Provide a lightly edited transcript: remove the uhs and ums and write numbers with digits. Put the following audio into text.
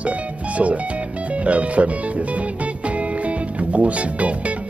Sir. So, Femi, Yes, sir. You go sit down.